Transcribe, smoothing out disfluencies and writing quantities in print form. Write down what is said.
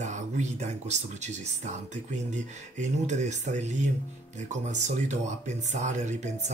Guida in questo preciso istante, quindi è inutile stare lì come al solito a pensare, a ripensare.